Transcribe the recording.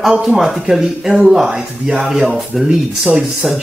Automatically enlight the area of the lid, so it's